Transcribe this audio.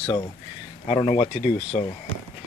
So I don't know what to do. So.